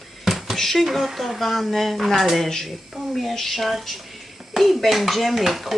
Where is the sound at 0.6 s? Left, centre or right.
Centre.